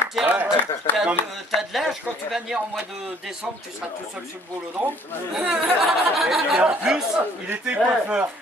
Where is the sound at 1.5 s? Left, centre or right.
Centre.